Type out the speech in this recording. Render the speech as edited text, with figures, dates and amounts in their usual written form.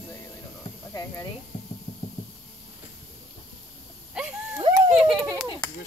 I really don't know. Okay, ready? Woo!